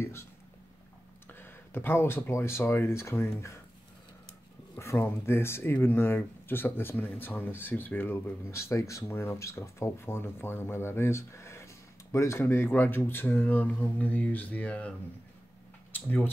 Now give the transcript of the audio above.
The power supply side is coming from this, even though just at this minute in time there seems to be a little bit of a mistake somewhere, and I've just got to fault find and find where that is. But it's going to be a gradual turn on. I'm going to use the auto.